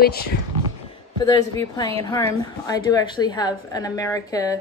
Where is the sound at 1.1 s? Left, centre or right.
Centre.